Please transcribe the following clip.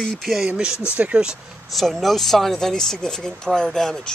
EPA emission stickers, so no sign of any significant prior damage.